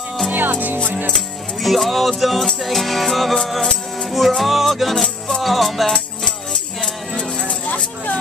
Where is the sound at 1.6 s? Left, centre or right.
Centre.